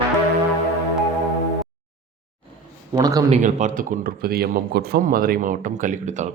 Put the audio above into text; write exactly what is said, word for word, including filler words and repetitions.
வணக்கம். நீங்கள் பார்த்து கொண்டிருப்பது எம்எம் கோட் ஃபார்ம், மதுரை மாவட்டம் கள்ளிக்குடி தாலுகா.